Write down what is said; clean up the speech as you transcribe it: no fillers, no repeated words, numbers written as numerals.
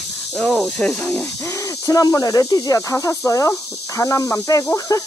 요 세상에. 지난번에 레티지아 다 샀어요? 다남만 빼고.